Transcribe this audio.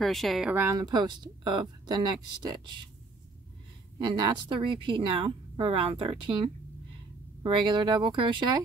Crochet around the post of the next stitch. And that's the repeat now for round 13. Regular double crochet.